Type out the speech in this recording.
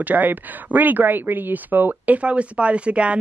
Wardrobe. Really great, really useful. If I was to buy this again,